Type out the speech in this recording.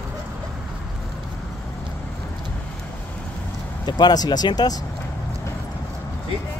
Te paras y la sientas. Sí.